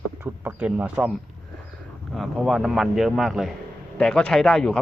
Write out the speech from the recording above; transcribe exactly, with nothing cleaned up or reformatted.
ชุดประเก็นมาซ่อม เพราะว่าน้ำมันเยอะมากเลย แต่ก็ใช้ได้อยู่ครับ